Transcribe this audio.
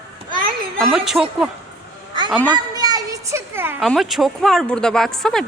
Anne, Ama çok var. Anne, ben biraz içtim. Ama çok var burada, baksana.